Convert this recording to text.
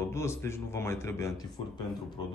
Produs, deci nu vă mai trebuie antifurt pentru produs.